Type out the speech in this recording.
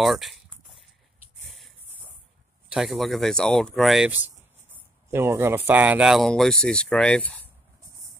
Take a look at these old graves. Then we're going to find Alan Lucy's grave.